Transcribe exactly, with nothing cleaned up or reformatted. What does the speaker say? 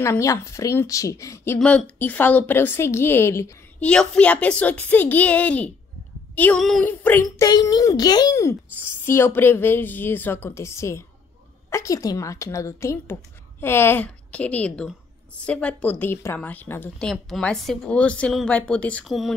Na minha frente e, e falou pra eu seguir ele. E eu fui a pessoa que segui ele. E eu não enfrentei ninguém. Se eu prevejo isso acontecer, aqui tem máquina do tempo? É, querido, você vai poder ir pra máquina do tempo, mas se você não vai poder se comunicar.